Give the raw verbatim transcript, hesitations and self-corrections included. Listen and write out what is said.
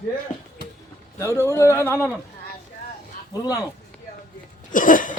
না না না, ওগুলো আনো।